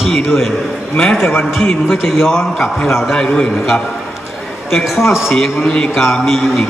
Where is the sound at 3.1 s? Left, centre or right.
Centre.